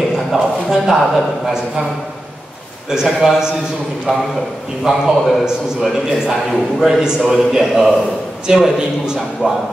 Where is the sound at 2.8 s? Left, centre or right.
Centre.